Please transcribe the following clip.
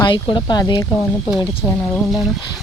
വായിക്കൂടെ പതയൊക്കെ വന്ന് പേടിച്ചതാണ്. അതുകൊണ്ടാണ്.